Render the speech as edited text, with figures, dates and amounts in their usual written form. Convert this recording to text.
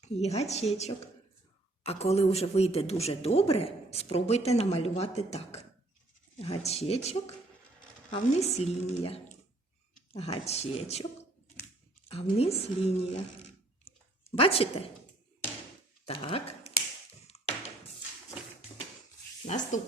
І гачечок. А коли вже вийде дуже добре, спробуйте намалювати так. Гачечок, а вниз лінія. Гачечок, а вниз лінія. Бачите? Так. Наступне.